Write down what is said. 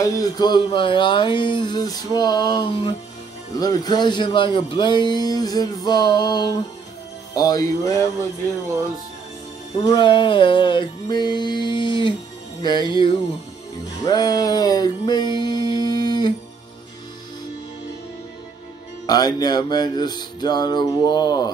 I just closed my eyes and swung. Let me crashing like a blazing fall. All you ever did was wreck me. Yeah, you wrecked me. I never meant to start a war.